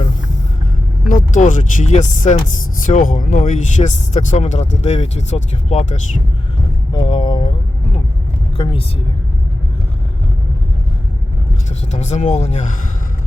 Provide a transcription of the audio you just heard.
Ну теж, чи є сенс цього? Ну і ще з таксометра ти 9% платиш, ну, комісії. Тобто там замовлення.